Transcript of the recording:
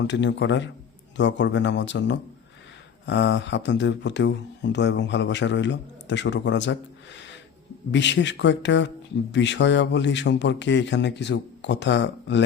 Continue করার। দোয়া করবেন আমার জন্য। আপনাদের প্রতিও দোয়া এবং ভালোবাসা রইল। তো শুরু করা যাক। বিশেষ কয়েকটা বিষয়াবলী সম্পর্কে এখানে কিছু কথা।